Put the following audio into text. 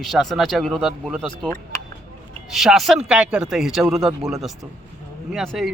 शासनाच्या विरोधात बोलत असतो, शासन काय करतंय ह्याच्या विरोधात बोलत असतो. मी असं.